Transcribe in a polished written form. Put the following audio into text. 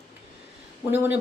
মনে মনে।